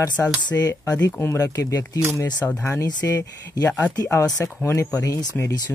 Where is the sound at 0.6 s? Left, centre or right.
Left.